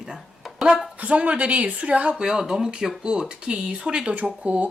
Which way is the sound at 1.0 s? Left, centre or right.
Right.